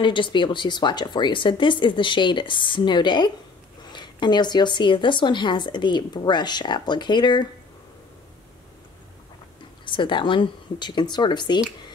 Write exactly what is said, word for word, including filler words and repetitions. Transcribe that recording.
To just be able to swatch it for you. So this is the shade Snow Day. And as you'll see, this one has the brush applicator. So that one, which you can sort of see.